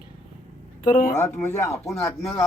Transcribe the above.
तर मुळात म्हणजे आपण आत्म्यात.